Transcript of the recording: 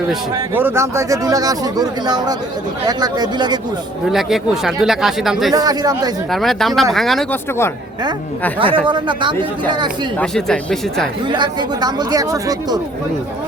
বেশি। গরুর দাম চাইছে 2 লাখ 80, গরু কিনলাম আমরা 1 লাখ 2 লাখ 21। 2 লাখ 21 আর 2 লাখ 80 দাম চাইছে। 2 লাখ 80 দাম চাইছি। তার মানে দামটা ভাঙানোই কষ্টকর। হ্যাঁ, বাইরে বলেন না, দাম 2 লাখ 80। বেশি চাই, বেশি চাই। 2 লাখ 21 দাম বলছি 170।